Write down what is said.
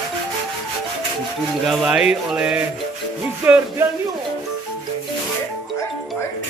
Dipunggawai oleh Mr. Daniel.